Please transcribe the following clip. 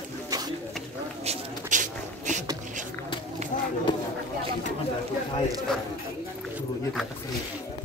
Itu kan batu cair. Turunnya di atas seribu.